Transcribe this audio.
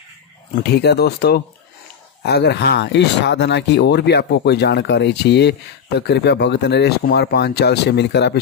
ठीक है दोस्तों, अगर हाँ इस साधना की और भी आपको कोई जानकारी चाहिए तो कृपया भगत नरेश कुमार पांचाल से मिलकर आप।